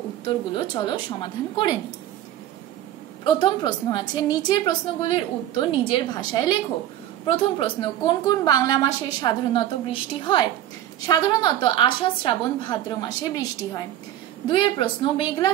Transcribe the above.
উত্তরগুলো চলো সমাধান করে নিই। প্রথম প্রশ্ন আছে, নিচের প্রশ্নগুলির উত্তর নিজের ভাষায় লেখো। প্রথম প্রশ্ন, কোন কোন বাংলা মাসে সাধারণত বৃষ্টি হয়? সাধারণত আষাঢ়, শ্রাবণ, ভাদ্র মাসে বৃষ্টি হয়। দুইয়ের প্রশ্ন, মেঘলা